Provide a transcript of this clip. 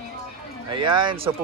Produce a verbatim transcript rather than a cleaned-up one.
Ayan, so.